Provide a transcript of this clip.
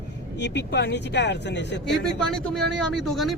E पीक पाहणीची काय अडचण आहे शेतकऱ्यांना? ई पीक पाणी तुम्ही आणि आम्ही दोघांनी.